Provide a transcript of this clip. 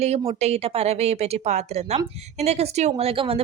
முட்டையிட்ட பறவையை பற்றி பார்த்துருந்தோம். இந்த கிறிஸ்டி உங்களுக்கு வந்து.